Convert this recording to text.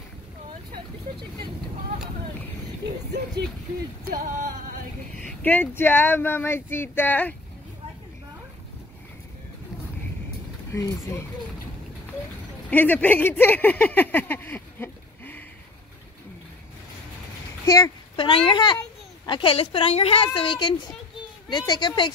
Oh, Chuck, you're such a good dog. You're such a good dog. Good job, Mamacita. Do you like his bone? Let me see. He's a piggy too. Here, put on your hat. Okay, let's put on your hat so we can, let's take a picture.